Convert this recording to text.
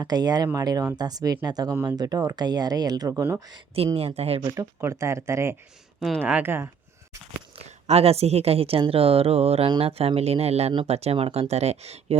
ಕೈಯಾರೆ ಮಾಡಿರೋವಂಥ ಸ್ವೀಟನ್ನ ತೊಗೊಂಬಂದ್ಬಿಟ್ಟು ಅವ್ರ ಕೈಯಾರೆ ಎಲ್ರಿಗೂ ತಿನ್ನಿ ಅಂತ ಹೇಳಿಬಿಟ್ಟು ಕೊಡ್ತಾ ಇರ್ತಾರೆ. ಆಗ ಸಿಹಿ ಕಹಿ ಚಂದ್ರು ಅವರು ರಂಗನಾಥ್ ಫ್ಯಾಮಿಲಿನ ಎಲ್ಲರನ್ನೂ ಪರಿಚಯ ಮಾಡ್ಕೊತಾರೆ.